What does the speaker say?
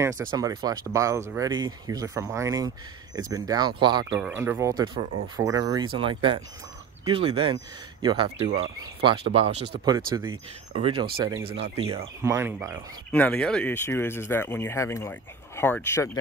Chance that somebody flashed the BIOS already, usually from mining, it's been downclocked or undervolted for whatever reason like that. Usually then you'll have to flash the BIOS just to put it to the original settings and not the mining BIOS. Now the other issue is that when you're having like hard